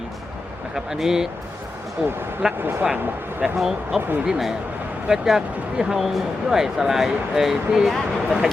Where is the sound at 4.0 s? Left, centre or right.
Right.